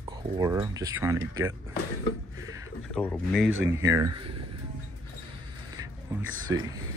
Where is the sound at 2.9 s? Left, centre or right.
Centre.